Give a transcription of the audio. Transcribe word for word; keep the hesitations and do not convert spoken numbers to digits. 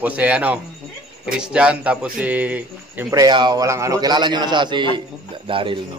Tapos si ano, Christian, tapos si, siyempre ah, walang ano, kilala nyo na siya si D- Daryl, no?